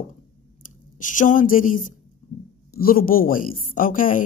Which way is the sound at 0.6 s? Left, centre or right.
Left.